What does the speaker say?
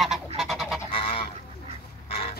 (no speech)